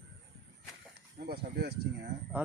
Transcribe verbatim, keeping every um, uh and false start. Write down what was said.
என்ன பாஸ் அப்படியே வச்சிட்டீங்க?